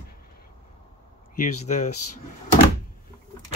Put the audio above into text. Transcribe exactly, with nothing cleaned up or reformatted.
Use this.